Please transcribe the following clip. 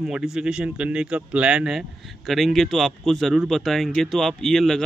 Modification करने का plan है, करेंगे तो आपको ज़रूर बताएंगे। तो आप ये लगा।